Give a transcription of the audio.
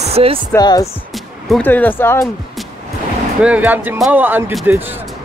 Was ist das? Guckt euch das an. Wir haben die Mauer angeditscht.